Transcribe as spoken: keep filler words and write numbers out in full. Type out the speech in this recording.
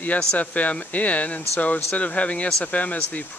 Yes F M in, and so instead of having Yes F M as the